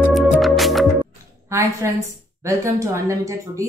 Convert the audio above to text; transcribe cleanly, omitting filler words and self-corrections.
Hi friends, welcome to Unlimited Foodies.